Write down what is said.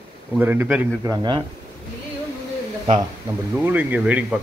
உங்கள் ரெண்டு பேர் இங்கே இருக்கிறாங்க. நம்ம லூலு இங்கே வேடிக்கை பார்க்க.